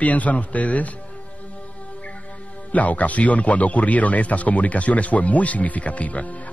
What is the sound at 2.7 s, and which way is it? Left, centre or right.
Speech, left.